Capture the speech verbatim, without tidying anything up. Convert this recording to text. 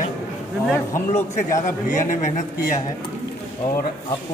और हम लोग से ज़्यादा भैया ने मेहनत किया है और आपको।